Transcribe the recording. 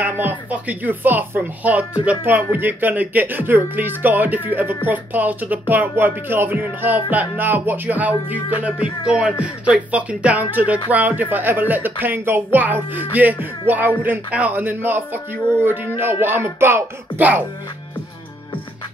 Motherfucker, you far from hard to the point where you're gonna get lyrically scarred if you ever cross paths, to the point where I be carving you in half like now. Watch you how you gonna be going straight fucking down to the ground if I ever let the pain go wild. Yeah, wild and out, and then motherfucker, you already know what I'm about. Bow!